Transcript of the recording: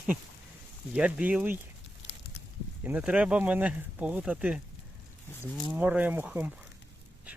Я білий. І не треба мене плутати з моремухом.